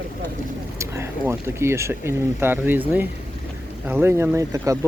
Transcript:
О, такий є ще інвентар різний. Глиняний, така.